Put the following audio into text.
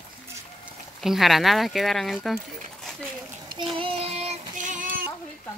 Enjaranadas quedaron entonces. Sí.